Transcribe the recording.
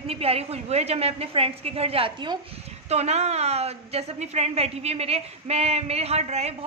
इतनी प्यारी खुशबू है। जब मैं अपने फ्रेंड्स के घर जाती हूँ तो ना, जैसे अपनी फ्रेंड बैठी हुई है मेरे हाथ ड्राई बहुत।